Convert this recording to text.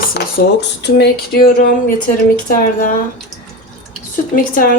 Soğuk sütümü ekliyorum yeteri miktarda. Süt miktarını